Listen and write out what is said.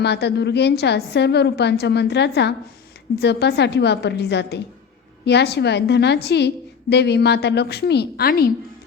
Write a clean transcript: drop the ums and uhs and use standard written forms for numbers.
माता दुर्गेंच्या सर्व रूपांच्या मंत्राचा जपासाठी वापरली जाते. याशिवाय धनाची देवी माता लक्ष्मी आणि